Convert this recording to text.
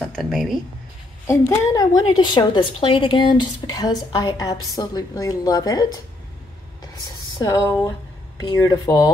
Something maybe. And then I wanted to show this plate again just because I absolutely love it. This is so beautiful.